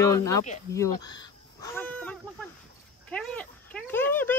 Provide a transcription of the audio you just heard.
Up you. Come on, come on, come on, come on. Carry it. Carry it. Carry.